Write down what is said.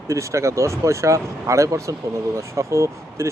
30 টাকা 10 পয়সা, 2.5% প্রণোদনা সহ 30।